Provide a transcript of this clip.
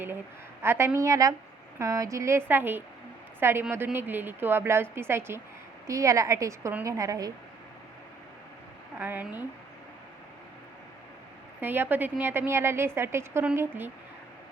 आहेत. आता मी याला जी लेस आहे साडीमधून निघलेली किंवा ब्लाऊज पिसाची ती याला अटॅच करून घेणार आहे. आणि या पद्धतीने आता मी याला लेस अटॅच करून घेतली.